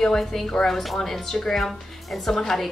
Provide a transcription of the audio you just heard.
I think, or I was on Instagram, and someone had a